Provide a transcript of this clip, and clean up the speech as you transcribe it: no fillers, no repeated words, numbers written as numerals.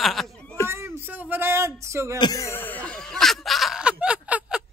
Why himself an head sugar.